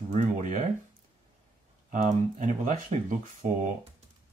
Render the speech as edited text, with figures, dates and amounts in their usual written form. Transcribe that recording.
Room audio, and it will actually look for